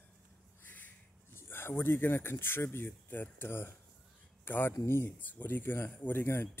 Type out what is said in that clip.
What are you going to contribute that God needs? What are you going to